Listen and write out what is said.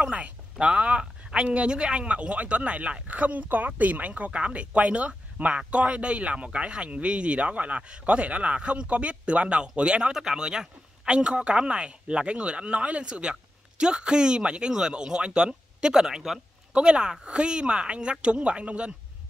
Này đó, những cái anh mà ủng hộ anh Tuấn này lại không có tìm anh Kho Cám để quay nữa, mà coi đây là một cái hành vi gì đó gọi là có thể là không có biết từ ban đầu. Bởi vì em nói với tất cả mọi người nhá, anh Kho Cám này là cái người đã nói lên sự việc trước khi mà những cái người mà ủng hộ anh Tuấn tiếp cận được anh Tuấn. Có nghĩa là khi mà anh Giác Chúng và anh Nông Dân.